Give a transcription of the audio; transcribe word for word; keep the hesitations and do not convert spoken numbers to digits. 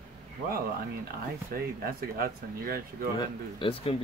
Well, I mean, I say that's a godsend. You guys should go ahead and do this. It's gonna be.